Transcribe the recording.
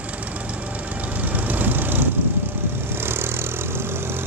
(no speech)